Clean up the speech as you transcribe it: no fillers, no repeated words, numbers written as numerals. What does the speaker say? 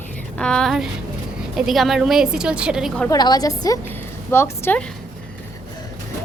আর এদিকে আমার রুমে এসি চলছে, সেটারই ঘর ঘর আওয়াজ আসছে বক্সটার।